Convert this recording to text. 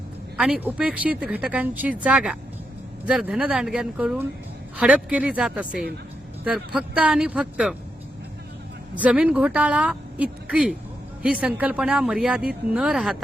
आणि उपेक्षित घटकांची जागा जर धनदांडग्यांकडून हडप केली जात असेल, तर फक्त आणि फक्त जमीन घोटाळा इतकी ही संकल्पना मर्यादित न राहता.